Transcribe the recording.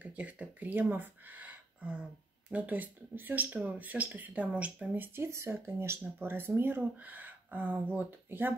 Каких-то кремов. Ну, то есть все, что сюда может поместиться, конечно, по размеру. Вот. Я